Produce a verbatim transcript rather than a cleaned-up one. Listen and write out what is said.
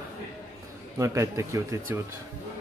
Но опять-таки вот эти вот.